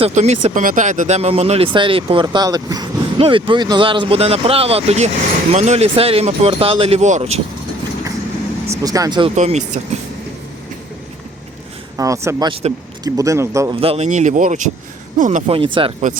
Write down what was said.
В то місце, пам'ятаєте, де ми в минулій серії повертали. Ну, відповідно, зараз буде направо, а тоді в минулій серії ми повертали ліворуч. Спускаємося до того місця. А оце, бачите, такий будинок вдалині ліворуч, ну, на фоні церкви.